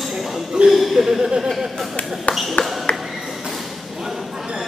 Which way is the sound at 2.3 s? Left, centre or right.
Left.